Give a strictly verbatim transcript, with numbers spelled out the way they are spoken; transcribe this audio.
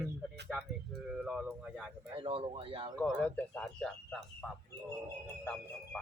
คดีจำนี่คือรอลงอาญาใช่ไหม ให้รอลงอาญาไว้ ก็แล้วแต่ศาลจะสั่งปรับหรือทั้งจำทั้งปรับ